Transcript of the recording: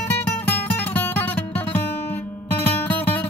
(no speech)